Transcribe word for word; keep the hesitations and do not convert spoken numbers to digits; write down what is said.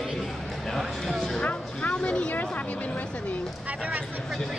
How, how many years have you been wrestling? I've been wrestling for three.